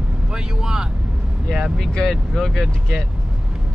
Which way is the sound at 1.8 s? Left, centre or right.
Centre.